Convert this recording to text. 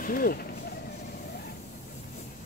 Cool.